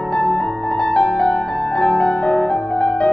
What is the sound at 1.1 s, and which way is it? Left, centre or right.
Music, left.